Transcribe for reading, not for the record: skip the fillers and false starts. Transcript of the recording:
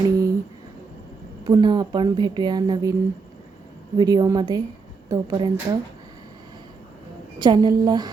आणि पुन्हा आपण भेटूया नवीन व्हिडिओमध्ये. तोपर्यंत चॅनलला.